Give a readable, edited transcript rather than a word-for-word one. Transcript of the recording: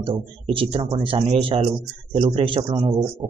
ఈ చిత్రం కొన్ని సన్నివేశాలు తెలుగు ప్రేక్షకులను.